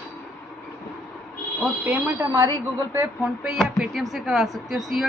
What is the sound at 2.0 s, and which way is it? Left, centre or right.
Speech, right.